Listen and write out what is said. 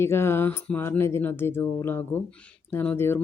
ಈಗ ಮಾರನೇ ದಿನದ್ದು ಇದು ವ್ಲಾಗು. ನಾನು ದೇವ್ರ.